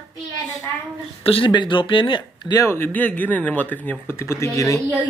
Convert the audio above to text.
Ada tangga. Terus ini backdropnya ini dia gini nih motifnya putih-putih gini. Iya.